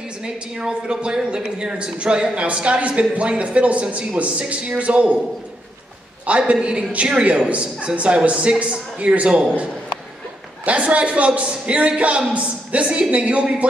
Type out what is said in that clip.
He's an 18-year-old fiddle player living here in Centralia. Now, Scotty's been playing the fiddle since he was 6 years old. I've been eating Cheerios since I was 6 years old. That's right, folks. Here he comes. This evening, he will be playing.